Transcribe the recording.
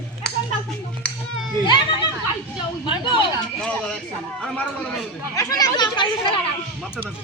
মারতে থাকো।